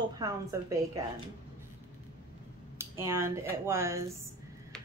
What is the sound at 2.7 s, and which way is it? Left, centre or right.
Speech, centre.